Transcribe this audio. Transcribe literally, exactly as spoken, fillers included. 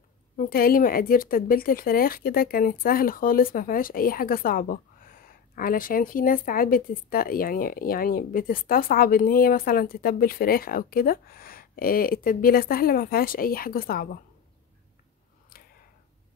متهيألي مقادير تتبيلة الفراخ كده كانت سهلة خالص، ما فيهاش اي حاجة صعبة، علشان في ناس ساعات بتست يعني يعني بتستصعب ان هي مثلا تتبل فراخ أو كده. التتبيلة سهلة ما فيهاش اي حاجة صعبة.